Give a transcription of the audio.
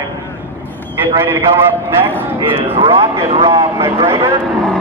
Getting ready to go up next is Rockin' Rob McGregor.